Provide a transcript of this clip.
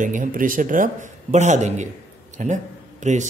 हम pressure drop बढ़ा देंगे, है ना। प्रेशर।